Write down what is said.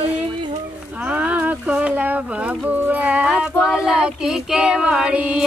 खोल बबुआ पलकी के बड़ी।